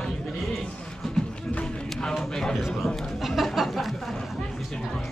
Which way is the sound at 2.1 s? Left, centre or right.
Centre.